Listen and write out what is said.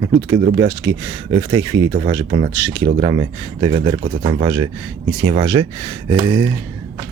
Malutkie drobiażdżki. W tej chwili to waży ponad 3 kg. To wiaderko to tam waży, nic nie waży.